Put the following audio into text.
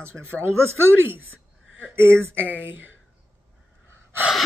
For all of us foodies, there is a